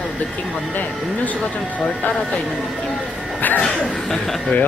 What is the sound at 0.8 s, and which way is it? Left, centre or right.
Speech, left.